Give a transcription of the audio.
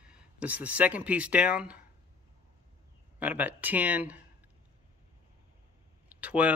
This is the second piece down, right about 10, 12.